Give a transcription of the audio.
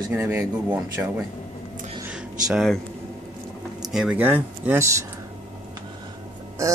Is going to be a good one, shall we? So here we go. Yes.